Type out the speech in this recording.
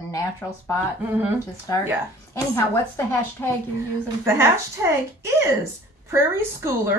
Natural spot to start. Yeah. Anyhow, what's the hashtag you're using? The hashtag is PrairieSchooler.